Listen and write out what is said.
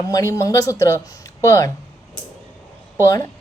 मणी मंगळसूत्र, पण.